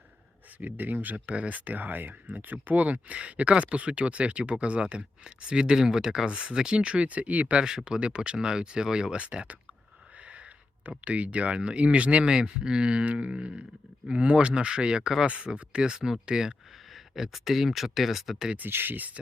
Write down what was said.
Sweet Dream вже перестигає на цю пору. Якраз, по суті, оце я хотів показати. Sweet Dream от якраз закінчується, і перші плоди починаються Royal Estate. Тобто ідеально. І між ними можна ще якраз втиснути Extreme 436.